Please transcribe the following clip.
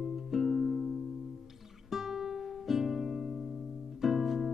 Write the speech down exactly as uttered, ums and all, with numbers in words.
(no speech)